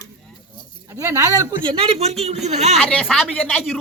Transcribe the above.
அடியே நாதார் கூத்தி என்னடி பொறுக்கி குடிக்கிறீங்க? அரே சாமி, என்ன?